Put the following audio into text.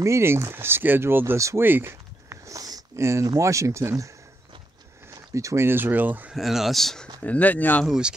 Meeting scheduled this week in Washington between Israel and us, and Netanyahu is